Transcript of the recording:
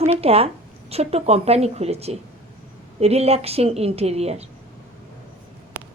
এখন একটা ছোট্ট কোম্পানি খুলেছে, রিল্যাক্সিং ইন্টেরিয়ার।